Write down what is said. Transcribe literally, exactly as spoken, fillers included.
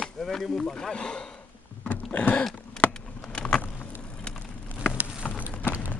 He venido muy para acá, tío.